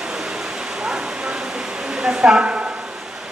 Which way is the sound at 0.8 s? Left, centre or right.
Centre.